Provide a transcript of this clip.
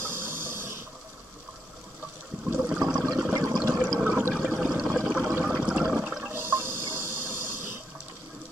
(no speech)